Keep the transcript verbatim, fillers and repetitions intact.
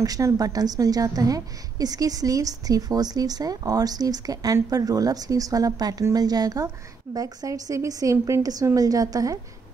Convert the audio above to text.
Functional buttons मिल जाता है। इसकी sleeves three four sleeves है और स्लीव्स के एंड पर roll up sleeves वाला पैटर्न मिल जाएगा। बैक साइड से भी सेम प्रिंट इसमें मिल जाता है।